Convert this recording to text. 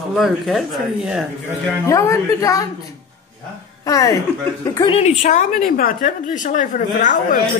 Leuk, hè? Van die, Johan, bedankt. Hey, we kunnen niet samen in bad, hè? Want het is alleen voor de vrouwen.